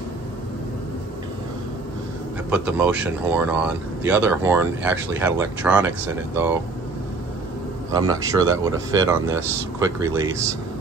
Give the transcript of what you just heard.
I put the Motion horn on. The other horn actually had electronics in it though. I'm not sure that would have fit on this quick release.